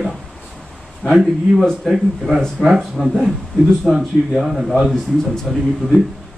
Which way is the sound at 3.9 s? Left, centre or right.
Centre.